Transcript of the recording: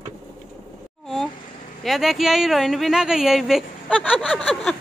ये देखिए, हीरोइन भी ना गई है इबे।